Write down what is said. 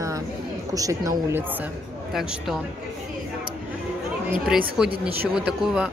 кушать на улице. Так что не происходит ничего такого.